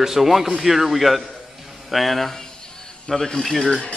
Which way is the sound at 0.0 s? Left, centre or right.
Centre.